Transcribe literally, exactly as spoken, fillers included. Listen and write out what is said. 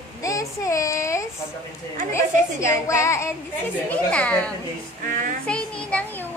This is... Ano This is Yuwa and this is Ninang. Ah. Say Ninang Yuwa.